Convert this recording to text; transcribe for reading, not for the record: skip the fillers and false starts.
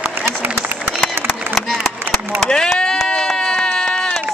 As we stand with Matt and Mark. Yes!